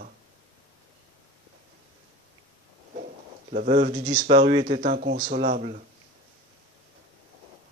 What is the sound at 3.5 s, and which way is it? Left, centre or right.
Speech, right.